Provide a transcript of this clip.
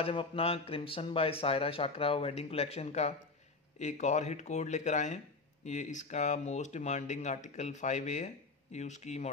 आज हम अपना crimson by Saira Shakra wedding collection का एक और हिट कोड लेकर आए हैं। ये इसका most demanding article 5A है। ये उसकी।